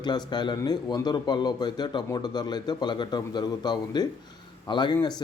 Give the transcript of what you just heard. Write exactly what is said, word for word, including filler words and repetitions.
Class కాయలన్నీ వంద రూపాయల లోపు అయితే టమోటా ధరలు అయితే పలకటం జరుగుతూ ఉంది. అలాగే ఇంకా.